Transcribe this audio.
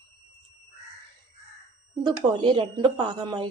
ഇതുപോലെ രണ്ട് ഭാഗമായി.